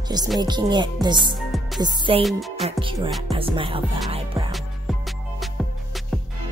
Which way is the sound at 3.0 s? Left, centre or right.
Centre.